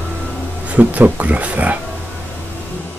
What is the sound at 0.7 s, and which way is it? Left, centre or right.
Speech, right.